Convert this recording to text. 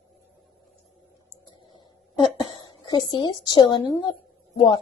Chrissy is chilling in the water.